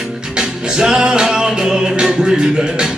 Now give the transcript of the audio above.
The sound of your breathing.